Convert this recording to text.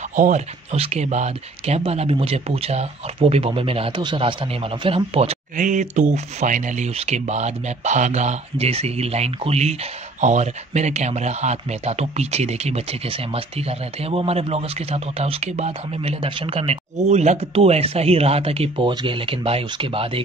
और उसके बाद कैब वाला भी मुझे पूछा और वो भी बॉम्बे में रहा था, उसे रास्ता नहीं मालूम। फिर हम पहुँच गए। तो फाइनली उसके बाद मैं भागा जैसे ही लाइन खुली और मेरा कैमरा हाथ में था, तो पीछे देखिए बच्चे कैसे मस्ती कर रहे थे, वो हमारे ब्लॉगर्स के साथ होता है। उसके बाद हमें मिले दर्शन करने को, लग तो ऐसा ही रहा था कि पहुंच गए, लेकिन भाई उसके बाद एक।